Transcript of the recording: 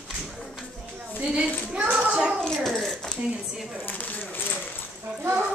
Did it check your thing and see if it went through? No.